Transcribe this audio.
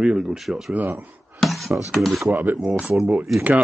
Really good shots with that. That's going to be quite a bit more fun, but you can't